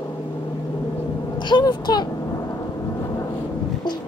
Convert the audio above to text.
I just can't.